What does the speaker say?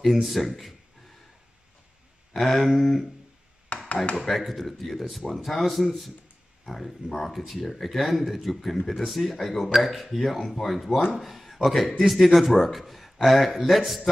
In sync. I go back to the DIODES 1000. I mark it here again that you can better see. I go back here on point one. Okay, this did not work. Let's